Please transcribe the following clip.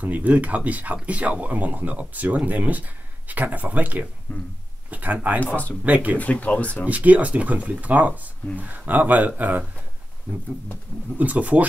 Nie will, habe ich aber immer noch eine Option, nämlich ich kann einfach weggehen. Ich kann einfach weggehen. Konflikt raus, ja. Ich gehe aus dem Konflikt raus. Ja, weil unsere Vorstellung